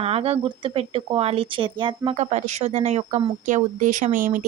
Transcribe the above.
బాగా గుర్తుపెట్టుకోవాలి. చర్యాత్మక పరిశోధన యొక్క ముఖ్య ఉద్దేశం ఏమిటి?